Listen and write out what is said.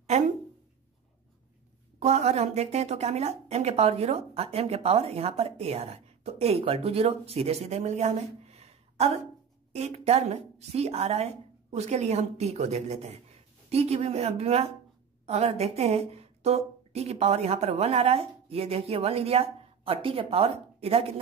m को अगर हम देखते हैं तो क्या मिला, m के पावर 0 और m के पावर यहाँ पर a आ रहा है, तो a equal to 0 सीधे सीधे मिल गया हमें। अब एक टर्म c आ रहा है, उसके लिए हम t को देख लेते हैं। t की भी अगर देखते हैं तो t की पावर यहाँ पर 1 आ रहा है, ये देखिए 1 लिख दिया, और t के पावर इधर कितना।